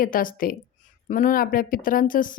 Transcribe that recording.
येत असते. म्हणून आपल्या पितरांचं.